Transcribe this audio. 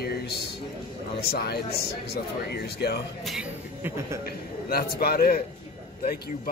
Ears on the sides, because that's where ears go. That's about it. Thank you. Bye.